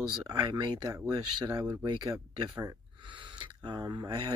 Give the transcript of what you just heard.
I made that wish that I would wake up different. I had